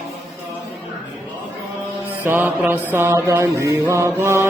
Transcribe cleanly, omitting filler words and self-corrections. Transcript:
Sa prasadam Jiva.